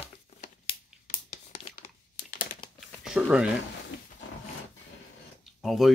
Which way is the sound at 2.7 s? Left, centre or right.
Centre.